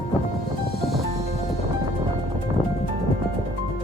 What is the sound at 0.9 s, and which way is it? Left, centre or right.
Music, centre.